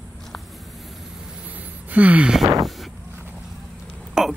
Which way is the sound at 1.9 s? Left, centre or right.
Centre.